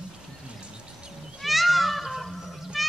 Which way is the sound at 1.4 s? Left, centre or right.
Centre.